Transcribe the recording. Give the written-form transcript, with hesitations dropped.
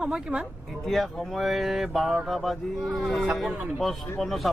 সময় কিমান? এতিয়া সময় 12টা বাজি 55।